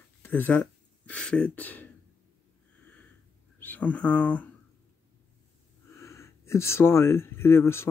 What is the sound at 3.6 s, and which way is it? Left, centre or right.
Speech, centre.